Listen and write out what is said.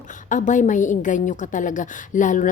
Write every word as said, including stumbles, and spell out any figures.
Abay, maiinganyo ka talaga, lalo na.